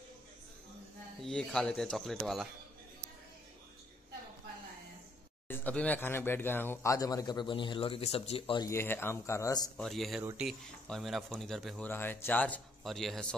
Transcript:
ये खा लेते हैं चॉकलेट वाला। अभी मैं खाने बैठ गया हूँ। आज हमारे घर पे बनी है लौकी की सब्जी और ये है आम का रस और ये है रोटी और मेरा फ़ोन इधर पे हो रहा है चार्ज और ये है।